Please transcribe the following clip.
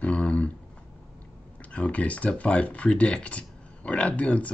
Okay, step 5, predict. We're not doing so